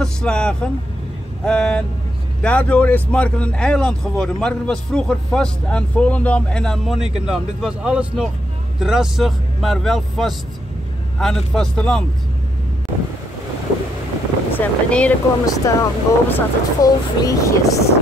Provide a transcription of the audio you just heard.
Geslagen en daardoor is Marken een eiland geworden. Marken was vroeger vast aan Volendam en aan Monnikendam. Dit was alles nog drassig, maar wel vast aan het vasteland. We zijn beneden komen staan, boven zat het vol vliegjes.